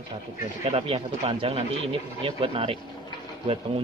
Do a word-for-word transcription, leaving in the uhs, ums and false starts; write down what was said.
Satu, dua, tiga, tapi yang satu panjang nanti ini fungsinya buat narik, buat pengunci.